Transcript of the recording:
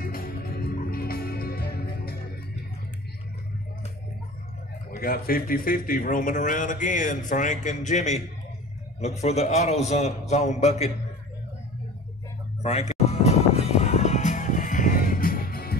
We got 50-50 roaming around again, Frank and Jimmy. Look for the AutoZone bucket. Frank.